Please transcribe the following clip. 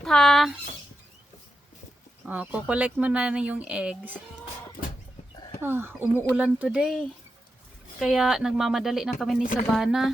Ha? Oh, kukolekt mo na yung eggs. Ah, umuulan today. Kaya nagmamadali na kami ni Savannah.